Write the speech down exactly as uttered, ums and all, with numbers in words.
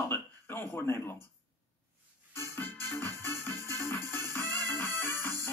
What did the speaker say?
Hadden. Ongehoord Nederland.